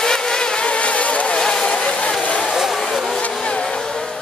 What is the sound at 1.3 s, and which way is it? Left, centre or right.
Vehicle, centre.